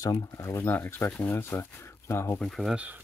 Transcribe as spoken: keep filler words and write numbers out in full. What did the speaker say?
I was not expecting this. I was not hoping for this.